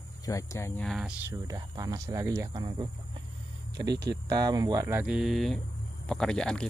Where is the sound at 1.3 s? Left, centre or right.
Centre.